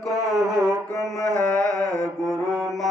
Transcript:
کو حکم ہے گرو۔